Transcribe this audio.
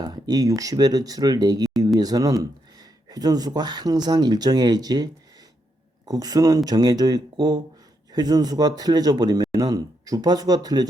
이 60Hz를 내기 위해서는 회전수가 항상 일정해야지, 극수는 정해져 있고 회전수가 틀려져 버리면은 주파수가 틀려져.